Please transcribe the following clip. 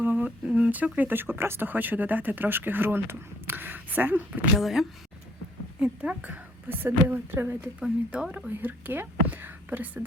Цю квіточку просто хочу додати трошки ґрунту. Все, почали. І так, посадила три види помідор, огірки, пересадила.